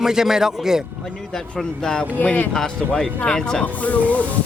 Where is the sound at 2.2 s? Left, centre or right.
Left.